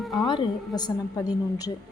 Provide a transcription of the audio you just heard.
6 வசனம் 11.